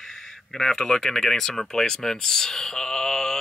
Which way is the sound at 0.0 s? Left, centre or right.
Centre.